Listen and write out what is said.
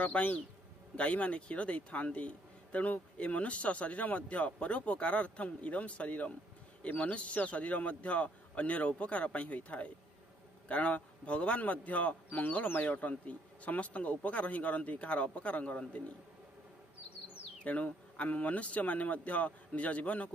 ପାଇଁ ଗାଈମାନେ କ୍ଷୀର ଦେଇଥାନ୍ତି। ତେଣୁ ଏ ମନୁଷ୍ୟ ଶରୀର ମଧ୍ୟ ପରୋପକାରାର୍ଥମ ଇଦಂ ଶରୀରମ, ଏ ମନୁଷ୍ୟ ଶରୀର ମଧ୍ୟ ଅନ୍ୟର ଉପକାର ପାଇଁ ହୋଇଥାଏ। କାରଣ ଭଗବାନ ମଧ୍ୟ ମଙ୍ଗଳମୟ ଅଟନ୍ତି, ସମସ୍ତଙ୍କ ଉପକାର ହିଁ କରନ୍ତି, କାହାର ଅପକାର କରନ୍ତିନି। ତେଣୁ ଆମେ ମନୁଷ୍ୟମାନେ ମଧ୍ୟ ନିଜ ଜୀବନକୁ।